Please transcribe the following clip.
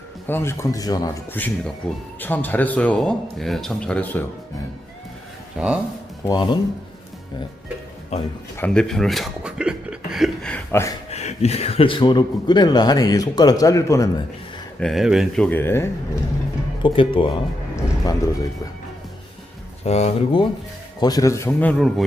화장실 컨디션 아주 good입니다. Good. 참 잘했어요. 예, 참 잘했어요. 예. 자, 고안은 예, 아니, 반대편을 자꾸 아, 이걸 집어넣고 꺼낼라 하니 손가락 잘릴 뻔했네. 예, 왼쪽에 포켓도어 만들어져 있고요. 자, 그리고 거실에서 정면으로 보이는.